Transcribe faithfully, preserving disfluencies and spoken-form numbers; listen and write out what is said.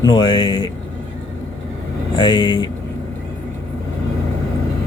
หน่วย ไอ